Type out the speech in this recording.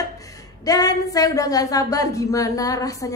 Dan saya udah nggak sabar gimana rasanya.